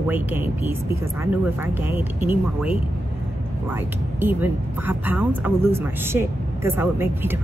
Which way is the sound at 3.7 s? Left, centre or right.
Centre.